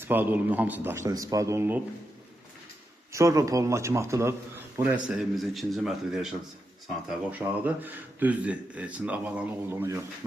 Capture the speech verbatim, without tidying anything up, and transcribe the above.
İstifadə olunmuyor, hamısı daşdan istifadə olunub. Çorba poluna kimi atılıb. Burası isə evimizin ikinci mərtəbədə yerləşən sanitar qovşağıdır. Düzdür, içində avadanlıq olduğuna görə.